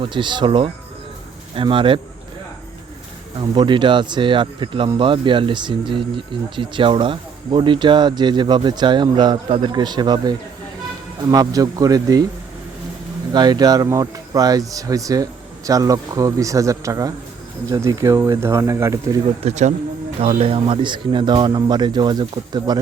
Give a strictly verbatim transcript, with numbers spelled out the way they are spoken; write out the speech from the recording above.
পঁচিশ ষোলো এমআরএফ। বডিটা আছে আট ফিট লম্বা, বিয়াল্লিশ ইঞ্চি ইঞ্চি চওড়া। বডিটা যে যেভাবে চায় আমরা তাদেরকে সেভাবে মাপযোগ করে দিই। গাড়িটার মোট প্রাইস হয়েছে চার লক্ষ বিশ হাজার টাকা। যদি কেউ এ ধরনের গাড়ি তৈরি করতে চান তাহলে আমার স্ক্রিনে দেওয়া নাম্বারে যোগাযোগ করতে পারেন।